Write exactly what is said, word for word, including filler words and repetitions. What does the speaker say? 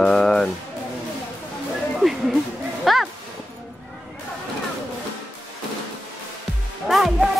Up. Bye.